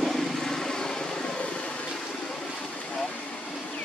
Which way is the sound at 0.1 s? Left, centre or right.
Centre.